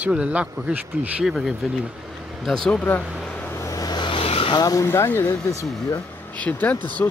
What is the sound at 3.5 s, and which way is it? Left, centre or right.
Vehicle, left.